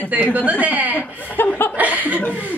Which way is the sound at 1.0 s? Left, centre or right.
Left.